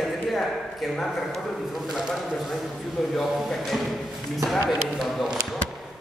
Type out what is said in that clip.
Che è un'altra cosa di fronte alla quale in questo momento chiudo gli occhi perché mi sta venendo addosso.